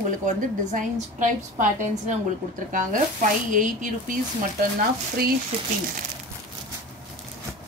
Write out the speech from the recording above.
உங்களுக்கு வந்து design stripes பேட்டர்ன்ஸ்னு உங்களுக்கு கொடுத்துருக்காங்க. 580 ருபீஸ் மட்டும்தான், ஃப்ரீ ஷிப்பிங்.